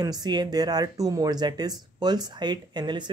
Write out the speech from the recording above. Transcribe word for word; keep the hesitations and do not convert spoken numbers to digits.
M C A there are two modes, that is pulse height analysis.